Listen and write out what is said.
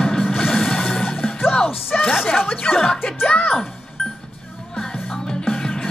Go, Sensei! That's how it's done. You knocked it down!